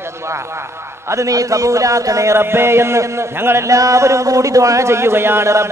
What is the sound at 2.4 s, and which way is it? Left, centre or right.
A man's voice, right.